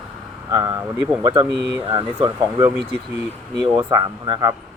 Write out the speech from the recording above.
วันนี้ผมก็จะมีในส่วนของ Realme GT Neo 3 นะครับ